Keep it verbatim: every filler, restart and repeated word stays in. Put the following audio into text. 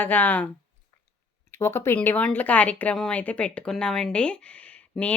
ఒక పిండి వంటల కార్యక్రమం అయితే పెట్టుకున్నామండి. నేను.